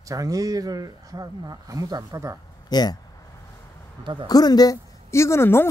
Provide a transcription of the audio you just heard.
장애를 하면 아무도 안 받아. 예. 안 받아. 그런데 이거는